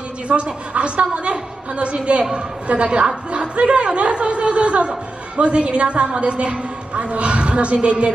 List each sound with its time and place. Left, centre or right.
0.3 s speech: right